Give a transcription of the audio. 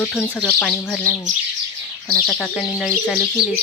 उठून सगळं पाणी भरलं मी, पण आता काकांनी नळी चालू केली.